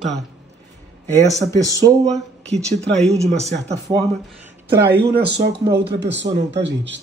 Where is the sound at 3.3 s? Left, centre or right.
Right.